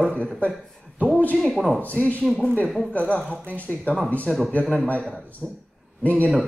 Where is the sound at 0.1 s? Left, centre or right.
Left.